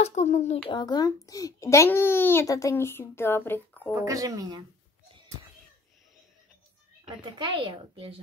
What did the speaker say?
Вмыкнуть, ага. Да нет, это не сюда, прикол. Покажи меня. Вот такая я выгляжу.